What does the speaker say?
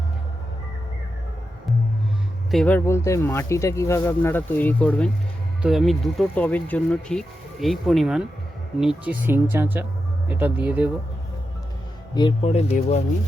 তো এবার বলতে হয় মাটিটা কীভাবে আপনারা তৈরি করবেন। তো আমি দুটো টবের জন্য ঠিক এই পরিমাণ নিচ্ছি শিং চাঁচা, এটা দিয়ে দেব। এরপরে দেব আমি।